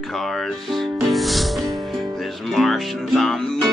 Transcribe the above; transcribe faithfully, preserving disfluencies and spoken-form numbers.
Cars. There's Martians on the moon.